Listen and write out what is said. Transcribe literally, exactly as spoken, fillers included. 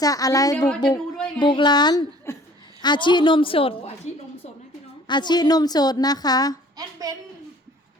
จะอะไรบุกบุกบุกร้าน อาชีพนมสด โอ้อาชีพนมสดนะพี่น้อง อาชีพนมสดนะคะ แอนเบน